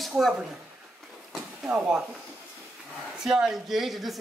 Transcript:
Square up again. Now walk it. See how I engage and disengage?